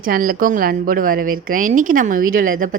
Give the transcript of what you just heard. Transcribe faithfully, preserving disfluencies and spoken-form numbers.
சேனலுக்கு உங்களை அன்போடு வரவேற்கிறேன். இன்றைக்கி நம்ம வீடியோவில் எதை பற்றி